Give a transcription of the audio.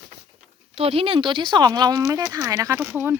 ตัวที่หนึ่งตัวที่สองเราไม่ได้ถ่ายนะคะ ทุกคน